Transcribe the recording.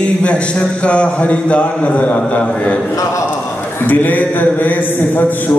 वहशत का खरीदार नजर आता है। दिले दरवेश सिफत।